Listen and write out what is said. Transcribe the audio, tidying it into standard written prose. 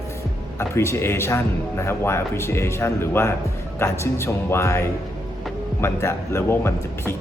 Appreciation นะครับ wine appreciation หรือว่าการชื่นชมไวน์ มันจะ level มันจะ peak.